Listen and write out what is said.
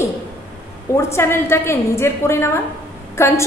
ওর চ্যানেলটাকে নিজের করে নেওয়ার?